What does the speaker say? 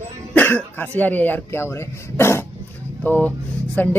खांसी आ रही है यार, क्या हो रहा है। तो संडे।